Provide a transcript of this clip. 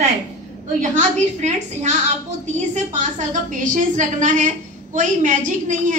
है। तो यहाँ भी फ्रेंड्स, यहाँ आपको 3 से 5 साल का पेशेंस रखना है, कोई मैजिक नहीं है।